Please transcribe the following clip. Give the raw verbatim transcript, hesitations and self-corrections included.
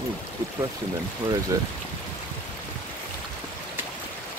Ooh, good question then. Where is it?